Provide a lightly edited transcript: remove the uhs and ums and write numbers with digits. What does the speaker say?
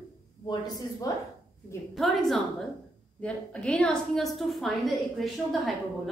Vertices were given. Third example, they are again asking us to find the equation of the hyperbola.